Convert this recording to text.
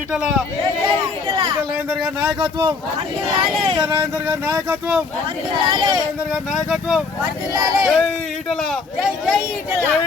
ఈటల రాజేందర్ గారి నాయకత్వం, ఈటల రాజేందర్ గారి నాయకత్వం, ఈటల రాజేందర్ గారి నాయకత్వం. జై ఈటల, జై.